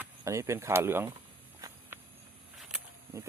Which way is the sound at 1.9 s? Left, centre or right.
Centre.